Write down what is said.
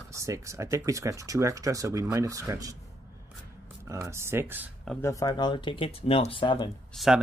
6. I think we scratched 2 extra, so we might have scratched 6 of the $5 tickets. No, 7. 7.